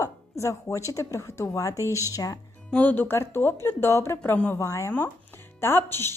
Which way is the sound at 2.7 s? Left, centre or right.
Left.